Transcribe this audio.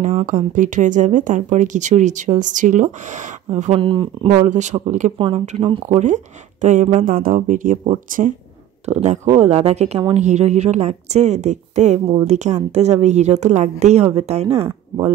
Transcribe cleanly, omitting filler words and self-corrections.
নেওয়া কমপ্লিট হয়ে যাবে। তারপরে কিছু রিচুয়ালস ছিল, ফোন বড়দের সকলকে প্রণাম টনাম করে তো এবার দাদাও বেরিয়ে পড়ছে। তো দেখো দাদাকে কেমন হিরো হিরো লাগছে দেখতে, বৌদিকে আনতে যাবে, হিরো তো লাগতেই হবে তাই না বল।